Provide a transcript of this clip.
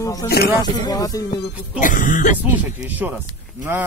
Вчера. Послушайте еще раз. На